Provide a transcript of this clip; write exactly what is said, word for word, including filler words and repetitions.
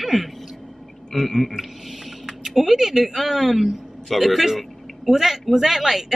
Mm. Mm-mm-mm. When we did the um, the Christmas, was that was that like?